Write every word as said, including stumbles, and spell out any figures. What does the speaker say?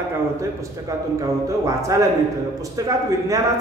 काय होतं, पुस्तकातून काय होतं, वाचायला मिळतं. पुस्तकात विज्ञानाचं.